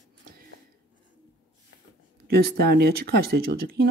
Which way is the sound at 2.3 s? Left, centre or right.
Right.